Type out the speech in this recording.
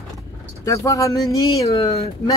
D'avoir amené.